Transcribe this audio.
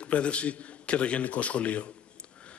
Εκπαίδευση και το Γενικό Σχολείο.